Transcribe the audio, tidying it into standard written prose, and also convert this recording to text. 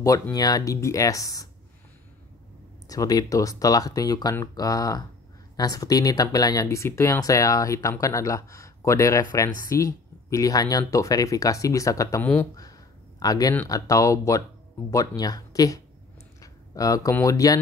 Botnya DBS. Seperti itu. Setelah tunjukkan, nah seperti ini tampilannya. Di situ yang saya hitamkan adalah kode referensi. Pilihannya untuk verifikasi bisa ketemu agen atau botnya. Oke. Kemudian